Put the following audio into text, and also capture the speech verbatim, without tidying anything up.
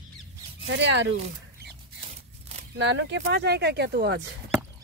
अरे आरू, नानू के पास जाएगा क्या तू आज?